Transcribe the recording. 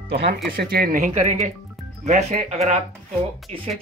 तो हम इसे चेंज नहीं करेंगे। वैसे अगर आपको इसे